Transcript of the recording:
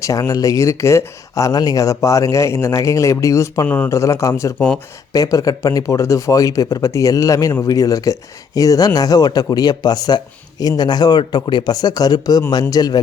சேனலில் இருக்குது. அதனால் நீங்கள் அதை பாருங்கள். இந்த நகைகளை எப்படி யூஸ் பண்ணணுன்றதெல்லாம் காமிச்சிருப்போம். பேப்பர் கட் பண்ணி போடுறது, ஃபாயில் பேப்பர் பற்றி எல்லாமே நம்ம வீடியோவில் இருக்குது. இதுதான் நகை ஒட்டக்கூடிய பசை. இந்த நகை ஒட்டக்கூடிய பசை கருப்பு, மஞ்சள், வெள்ளை.